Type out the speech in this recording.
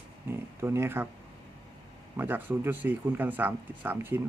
นี่ตัวนี้ครับ มาจาก 0.4 คูณกัน 3 3 ชิ้น